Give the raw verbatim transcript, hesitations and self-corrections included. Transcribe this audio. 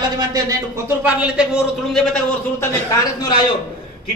మంటే నేను కొత్తూరు పాటలు అయితే ఓరు తుడుం దెబ్బ ఓరు సురుతల్లి కాంగ్రెస్ రాయో.